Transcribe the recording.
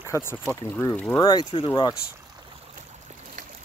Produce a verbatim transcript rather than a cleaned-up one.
Cuts a fucking groove right through the rocks.